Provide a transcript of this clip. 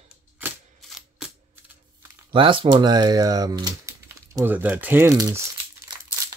Last one I, what was it? The tins.